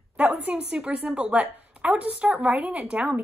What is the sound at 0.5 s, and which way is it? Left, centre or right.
Speech, right.